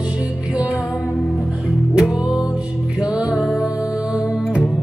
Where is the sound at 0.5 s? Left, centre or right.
Right.